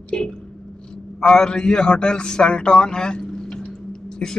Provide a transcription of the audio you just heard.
और ये होटल सेल्टॉन है। इसी।